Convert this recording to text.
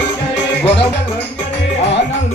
ఆనంద.